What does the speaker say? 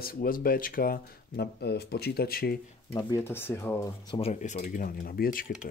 Z USBčka v počítači, nabijete si ho samozřejmě i z originální nabíječky, to